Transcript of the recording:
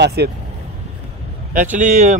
असे ॲक्च्युली.